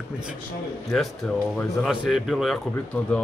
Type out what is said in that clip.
Utakmici. Jeste, za nas je bilo jako bitno da